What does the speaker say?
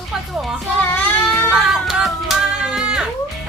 ทุกคนจะบอกว่าห้องดีมากเลิศมาก